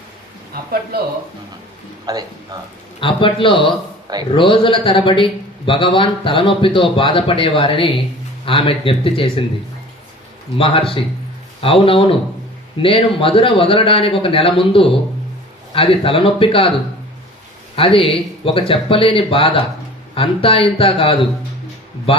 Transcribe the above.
అప్పట్లో అదే. అప్పట్లో రోజుల తరబడి భగవాన్ తలనొప్పితో బాధపడేవారని ఆమె జ్ఞప్తి చేసింది. మహర్షి: అవునవును, నేను మధుర వదలడానికి ఒక నెల ముందు అది తలనొప్పి కాదు, అది ఒక చెప్పలేని బాధ, అంతా ఇంతా కాదు.